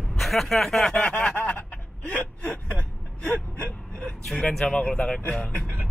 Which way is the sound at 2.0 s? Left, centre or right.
Left.